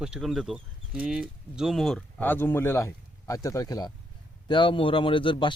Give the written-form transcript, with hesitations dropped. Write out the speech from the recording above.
स्पष्टीकरण देतो की जो मोहर आज उमललेला आहे आजच्या तारखेला, त्या मोहरामध्ये जर.